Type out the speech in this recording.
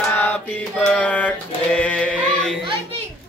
Happy birthday.